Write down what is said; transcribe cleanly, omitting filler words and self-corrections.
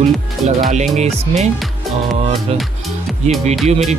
लगा लेंगे इसमें। और ये वीडियो मेरी।